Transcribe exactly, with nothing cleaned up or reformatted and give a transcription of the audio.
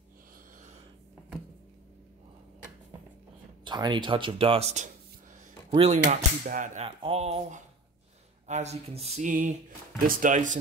Tiny touch of dust. Really not too bad at all. As you can see, this Dyson